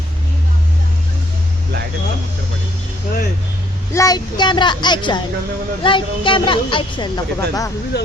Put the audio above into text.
Light, camera, action, light, camera, action. नको बाबा.